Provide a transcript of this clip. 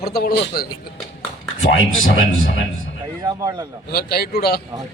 5-7. കൈയിടാൻ പാടില്ലല്ലോ. കൈട്ടൂടാ.